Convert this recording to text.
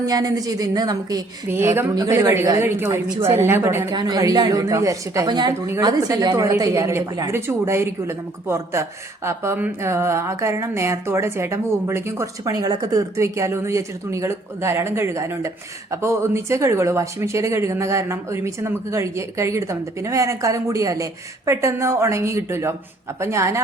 ഞാൻ എന്ത് ചെയ്തു, ഇന്ന് നമുക്ക് വേഗം തുണികൾ പരിപാടികൾ കഴിക്കാൻ ഒരുമിച്ച് എല്ലാ പണികളും കഴിയുമല്ലോ എന്ന് വിചാരിച്ചിട്ടായിരുന്നു. അപ്പൊ ഞാൻ അത് തുണികൾ തന്നെ ചെയ്യാനുള്ള തയ്യാറെടുപ്പിലാണ്. ഭയങ്കര ചൂടായിരിക്കുമല്ലോ നമുക്ക് പുറത്ത്. അപ്പം ആ കാരണം നേരത്തോടെ ചേട്ടൻ പോകുമ്പോഴേക്കും കുറച്ച് പണികളൊക്കെ തീർത്ത് വെക്കാമല്ലോ എന്ന് വിചാരിച്ചിട്ട് തുണികൾ ധാരാളം കഴുകാനുണ്ട്. അപ്പോൾ ഒന്നിച്ചേ കഴുകുള്ളൂ. വാഷിംഗ് മെഷീനിൽ കഴുകുന്ന കാരണം ഒരുമിച്ച് നമുക്ക് കഴുകിയെടുത്താൽ മതി. പിന്നെ വേനൽക്കാലം കൂടിയല്ലേ, പെട്ടെന്ന് ഉണങ്ങി കിട്ടുമല്ലോ. അപ്പം ഞാൻ